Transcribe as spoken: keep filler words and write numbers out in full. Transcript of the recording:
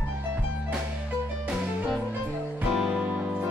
(no speech)